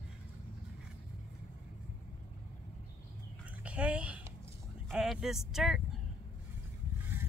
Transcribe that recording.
Okay, add this dirt.